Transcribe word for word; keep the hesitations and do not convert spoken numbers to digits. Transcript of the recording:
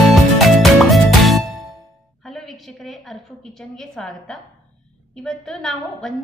Hello ವೀಕ್ಷಕರೇ, ಅರ್ಫು ಕಿಚನ್ಗೆ ಸ್ವಾಗತ. ಇವತ್ತು ನಾವು ಒಂದು.